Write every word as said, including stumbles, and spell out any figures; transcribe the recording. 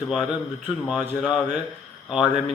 İtibaren bütün macera ve alemin.